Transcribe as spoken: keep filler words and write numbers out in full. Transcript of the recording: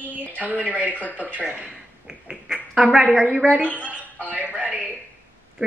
Tell me when you're ready to click book trip. I'm ready. Are you ready? I am ready.